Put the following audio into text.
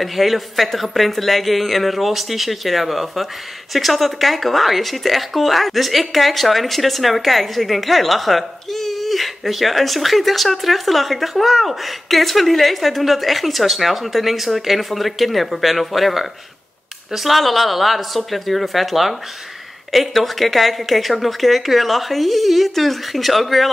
Een hele vette geprinte legging en een roze t-shirtje daarboven. Dus ik zat al te kijken, wauw, je ziet er echt cool uit. Dus ik kijk zo en ik zie dat ze naar me kijkt. Dus ik denk, hé, lachen. Weet je, en ze begint echt zo terug te lachen. Ik dacht, wauw, kids van die leeftijd doen dat echt niet zo snel. Want dan denken ze dat ik een of andere kidnapper ben of whatever. Dus la la la la la, het stoplicht duurde vet lang. Ik nog een keer kijken, keek ze ook nog een keer, ik weer lachen. Hihi. Toen ging ze ook weer